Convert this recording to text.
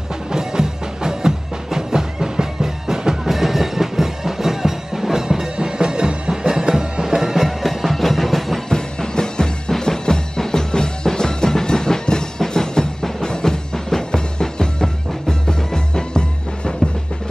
(no speech)